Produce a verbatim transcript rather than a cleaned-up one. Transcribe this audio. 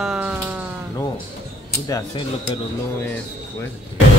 No, pude hacerlo, pero no es fuerte.